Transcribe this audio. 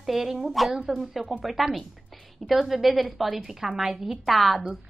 Terem mudanças no seu comportamento. Então, os bebês eles podem ficar mais irritados,